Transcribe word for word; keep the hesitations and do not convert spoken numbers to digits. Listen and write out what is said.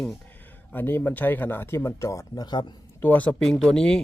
อันนี้มันใช้ขณะที่มันจอดนะครับ ตัวสปริงตัวนี้